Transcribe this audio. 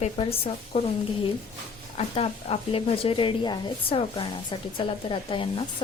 Paper सर्व करून घेईल. आता आपले भजे रेडी आहेत सर्व करण्यासाठी. चला तर आता यांना.